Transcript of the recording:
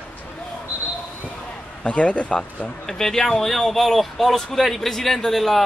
Ma che avete fatto? E vediamo Paolo Scuderi, presidente della